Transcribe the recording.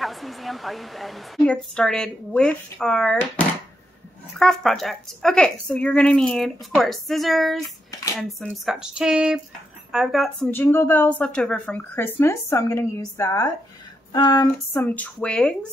House Museum, Bayou Bend. Get started with our craft project. Okay, so you're gonna need, of course, scissors and some Scotch tape. I've got some jingle bells left over from Christmas, so I'm gonna use that. Some twigs.